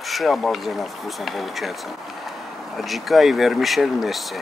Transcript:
Вообще обалденно вкусно получается. Аджика и вермишель вместе.